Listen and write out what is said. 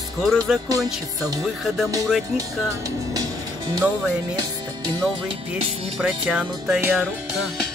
Скоро закончится выходом у родника. Новое место и новые песни, протянутая рука.